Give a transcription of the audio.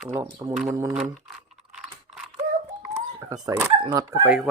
วงล้อมก็หมุนหมุนหมุนหมุน แล้วก็ใส่น็อตเข้าไป